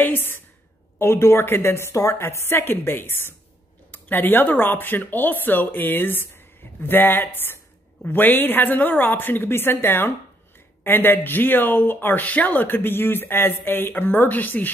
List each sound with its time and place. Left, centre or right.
0.0 s a sound: left
0.9 s a woman's voice: left
2.2 s speech: left